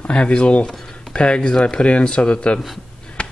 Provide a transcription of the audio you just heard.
I have these little pegs that I put in so that the